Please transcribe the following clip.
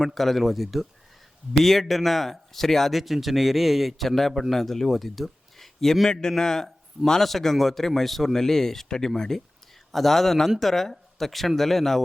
ಕಾಲೇಜಲ್ಲಿ ಓದಿದ್ದು. ಬಿ.ಎಡನ್ನು ಶ್ರೀ ಆದಿಚುಂಚನಗಿರಿ ಚನ್ನರಾಯಪಟ್ಟಣದಲ್ಲಿ ಓದಿದ್ದು. ಎಮ್.ಎಡನ್ನು ಮಾನಸ ಗಂಗೋತ್ರಿ ಮೈಸೂರಿನಲ್ಲಿ ಸ್ಟಡಿ ಮಾಡಿ, ಅದಾದ ನಂತರ ತಕ್ಷಣದಲ್ಲೇ ನಾವು.